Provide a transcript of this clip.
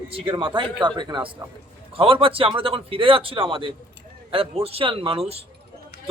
চিকের মাথায়, তারপর এখানে আসলাম। খবর পাচ্ছি আমরা যখন ফিরে যাচ্ছিলাম, আমাদের একটা বর্ষিয়ান মানুষ।